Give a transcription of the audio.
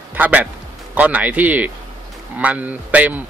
ถ้าแบตก้อนไหนที่ มันเต็ม